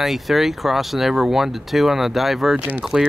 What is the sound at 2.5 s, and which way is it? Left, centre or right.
Speech, right.